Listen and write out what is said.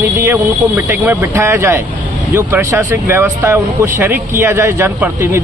है उनको मीटिंग में बिठाया जाए, जो प्रशासनिक व्यवस्था है उनको शरीक किया जाए जनप्रतिनिधि।